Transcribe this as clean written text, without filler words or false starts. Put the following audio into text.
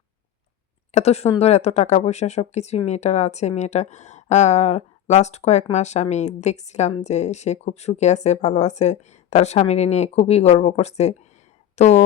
এত সুন্দর, এত টাকা পয়সা সবকিছুই মেয়েটার আছে। মেয়েটা লাস্ট কয়েক মাস আমি দেখছিলাম যে সে খুব সুখে আছে, ভালো আছে। তার স্বামীরে নিয়ে খুবই গর্ব করছে। তো।